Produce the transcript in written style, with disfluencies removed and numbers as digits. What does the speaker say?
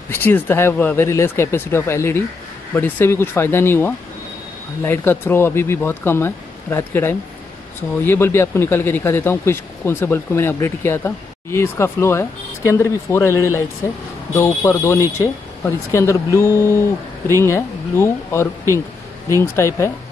Which is have very less capacity of LED, but इससे भी कुछ फ़ायदा नहीं हुआ, लाइट का थ्रो अभी भी बहुत कम है रात के टाइम। सो ये बल्ब भी आपको निकाल के दिखा देता हूँ कुछ कौन से बल्ब को मैंने अपडेट किया था। ये इसका फ्लो है, इसके अंदर भी 4 LED lights है, 2 ऊपर 2 नीचे, और इसके अंदर ब्लू रिंग है, ब्लू और pink rings type है।